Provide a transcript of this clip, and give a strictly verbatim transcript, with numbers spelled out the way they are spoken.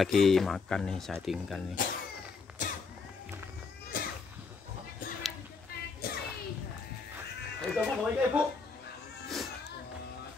Lagi makan nih, saya tinggal nih. Ibu.